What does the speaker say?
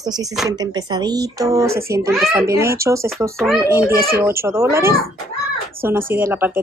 Estos sí se sienten pesaditos, se sienten que están bien hechos. Estos son en 18 dólares. Son así de la parte